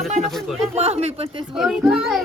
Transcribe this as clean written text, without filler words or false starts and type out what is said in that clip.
मामी पण तेच बोलते.